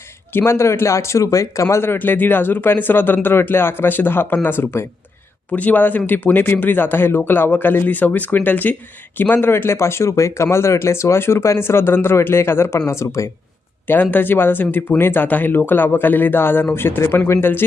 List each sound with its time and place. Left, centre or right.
0.3 s speech: left
1.7 s speech: left
13.8 s speech: left